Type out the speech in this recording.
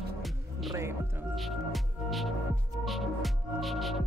Re Game of Thrones.